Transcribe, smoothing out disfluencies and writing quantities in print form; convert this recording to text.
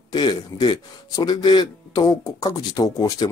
て、で、それで各自投稿して